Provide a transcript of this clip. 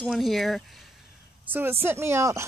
One here. So it sent me out.